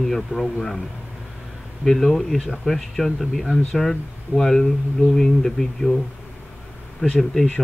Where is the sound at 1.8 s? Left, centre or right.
Centre.